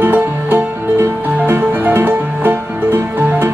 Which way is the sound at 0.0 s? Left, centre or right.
Right.